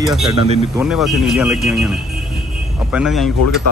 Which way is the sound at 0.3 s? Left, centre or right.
Centre.